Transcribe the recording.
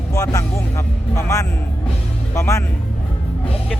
ก่อตั้งวงครับ ประมาณ 6-7